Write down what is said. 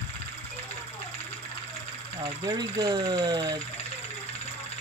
Oh, very good.